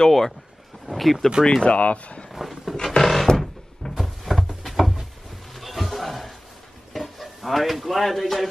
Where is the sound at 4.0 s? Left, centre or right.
Centre.